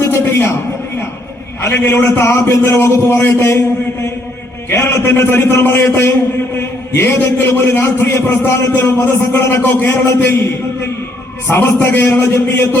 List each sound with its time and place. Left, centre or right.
0.0 s a sound: left
1.6 s a man's voice: left
4.7 s a man's voice: left
7.3 s a man's voice: left
11.4 s a man's voice: left